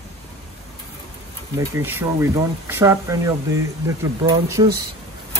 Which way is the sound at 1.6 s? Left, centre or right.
Centre.